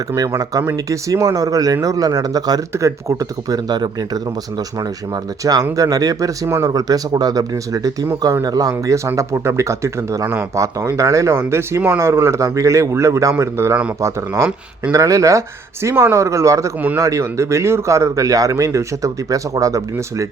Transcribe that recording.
எல்லாருக்குமே வணக்கம். இன்னைக்கு சீமான் அவர்கள் எண்ணூரில் நடந்த கருத்து கேட்பு கூட்டத்துக்கு போயிருந்தார் அப்படின்றது ரொம்ப சந்தோஷமான விஷயமா இருந்துச்சு. அங்கே நிறைய பேர் சீமான் அவர்கள் பேசக்கூடாது அப்படின்னு சொல்லிட்டு திமுகவினர்லாம் அங்கேயே சண்டை போட்டு அப்படி கத்திட்டு இருந்ததெல்லாம் நம்ம பார்த்தோம். இந்த நிலையில வந்து சீமான் அவர்களோட தம்பிகளே உள்ளே விடாமல் இருந்ததெல்லாம் நம்ம பார்த்துருந்தோம். இந்த நிலையில சீமான் அவர்கள் வரதுக்கு முன்னாடி வந்து வெளியூர்காரர்கள் யாருமே இந்த விஷயத்தை பற்றி பேசக்கூடாது அப்படின்னு சொல்லிட்டு.